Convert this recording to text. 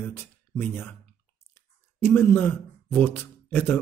меня. Именно вот это.